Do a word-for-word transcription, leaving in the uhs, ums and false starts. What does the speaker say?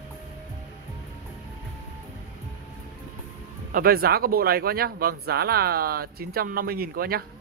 À, về giá của bộ này các bác nhá, vâng, giá là chín trăm năm mươi nghìn các bác nhá.